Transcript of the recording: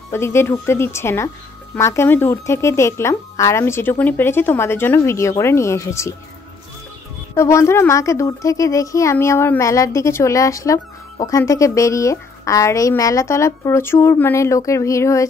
ওদিক দিয়ে ঢুকতে দিচ্ছে না। মাকে আমি দূর থেকে দেখলাম, আর আমি যেটুকুনি পেরেছি তোমাদের জন্য ভিডিও করে নিয়ে এসেছি। তো বন্ধুরা, মাকে দূর থেকে দেখি আমি আবার মেলার দিকে চলে আসলাম ওখান থেকে বেরিয়ে। আর এই মেলাতলা প্রচুর মানে লোকের ভিড় হয়েছে।